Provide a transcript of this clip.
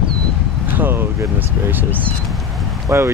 Oh, goodness gracious. Why are we